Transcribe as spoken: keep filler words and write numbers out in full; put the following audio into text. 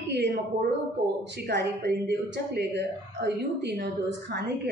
कीड़े मकोड़ों को शिकारी परिंदे उचक ले गए और यूं तीनों दोस्त खाने के।